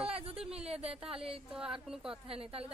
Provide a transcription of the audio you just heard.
যদি মিলিয়ে দেয় তাহলে তো আর কোনো কথাই নেই। তাহলে।